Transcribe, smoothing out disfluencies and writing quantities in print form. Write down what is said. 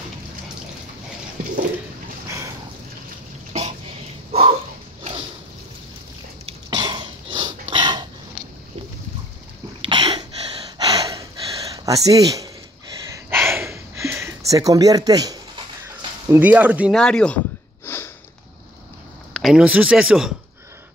Así se convierte un día ordinario en un suceso.